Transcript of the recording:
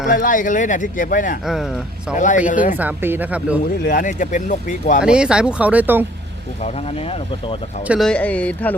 ไล่ๆกันเลยเนี่ยที่เก็บไว้เนี่ย เออ2 ปีครึ่ง3 ปีนะครับดู หมูที่เหลือนี่จะเป็นนกปีกว่า อันนี้สายภูเขาโดยตรง ภูเขาทั้งนั้นเนี่ยเราก็ต่อจากเขา เฉลยไอ้ถ้า